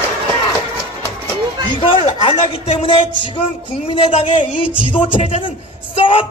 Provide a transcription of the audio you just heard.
이걸 안 하기 때문에 지금 국민의당의 이 지도체제는 썩!